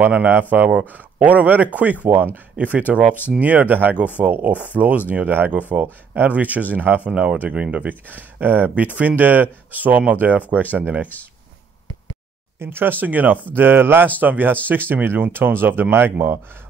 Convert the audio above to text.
1.5 hour, or a very quick one if it erupts near the Hagafell or flows near the Hagafell and reaches in half an hour the Grindavik, between the swarm of the earthquakes and the next. Interesting enough, the last time we had 60 million tons of the magma.